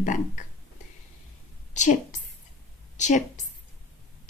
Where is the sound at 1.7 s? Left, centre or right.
Left.